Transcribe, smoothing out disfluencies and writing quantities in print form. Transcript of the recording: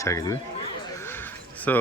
ಆಗಿದ್ವಿ. So.